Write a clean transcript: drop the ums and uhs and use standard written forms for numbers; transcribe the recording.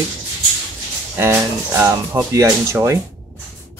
And hope you guys enjoy.